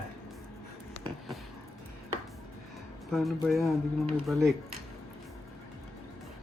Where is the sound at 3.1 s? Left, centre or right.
Centre.